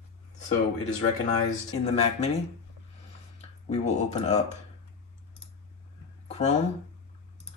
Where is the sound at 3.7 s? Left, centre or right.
Left.